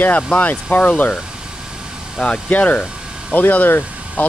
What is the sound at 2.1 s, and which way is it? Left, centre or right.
Speech, left.